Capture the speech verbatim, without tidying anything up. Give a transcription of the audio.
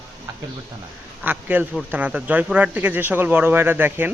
আক্কেলপুর থানা। আক্কেলপুর থানা। তো জয়পুরহাট থেকে যে সকল বড় ভাইরা দেখেন।